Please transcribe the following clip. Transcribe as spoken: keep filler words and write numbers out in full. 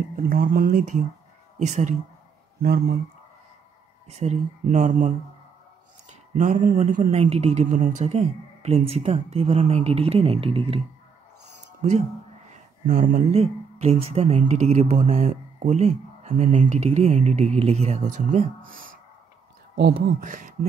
Normal नै थियो, यसरी नर्मल, यसरी नर्मल। नर्मल भनेको नाइन्टी डिग्री बनाउँछ क्या प्लेनसित, त्यही भएर ninety degree ninety degree, बुझ्यो? नर्मलले प्लेनसित नाइन्टी डिग्री बनाएकोले हामीले ninety degree ninety degree लेखिरहेको छौँ क्या। अब।